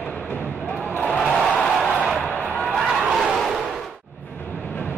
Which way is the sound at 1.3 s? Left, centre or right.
Centre.